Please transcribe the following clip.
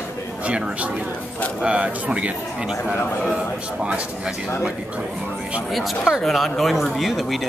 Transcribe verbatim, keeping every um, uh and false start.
Generously. Uh, I just want to get any kind of uh, response to the idea that there might be political motivation. It's part of an ongoing review that we did.